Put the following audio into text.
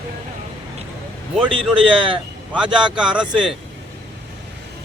மோடியினுடைய பாஜக அரசு.